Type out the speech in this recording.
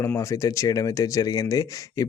రుణమాఫీ అయితే చేయడం అయితే జరిగింది.